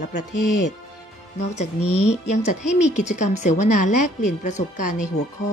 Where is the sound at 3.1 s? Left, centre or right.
Left.